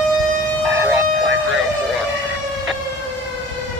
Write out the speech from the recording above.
1.04.